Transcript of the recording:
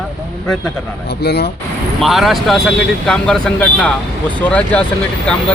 प्रयत्न करणार आहे. आपलं नाव? महाराष्ट्र असंघटित कामगार संघटना व स्वराज्य असंघटित कामगार.